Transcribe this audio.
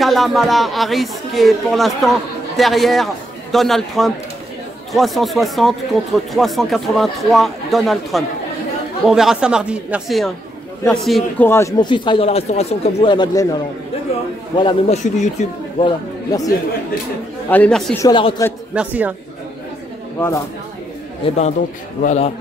Kamala Harris qui est pour l'instant derrière Donald Trump. 360 contre 383 Donald Trump. Bon, on verra ça mardi. Merci. Hein. Merci, courage. Mon fils travaille dans la restauration comme vous à la Madeleine. Alors. D'accord. Voilà, mais moi je suis du YouTube. Voilà, merci. Allez, merci, je suis à la retraite. Merci. Hein. Voilà. Et ben donc, voilà.